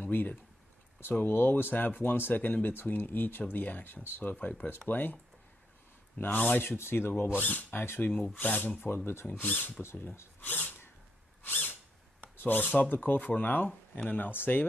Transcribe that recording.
Read it. So it will always have 1 second in between each of the actions. So if I press play, now I should see the robot actually move back and forth between these two positions. So I'll stop the code for now, and then I'll save it.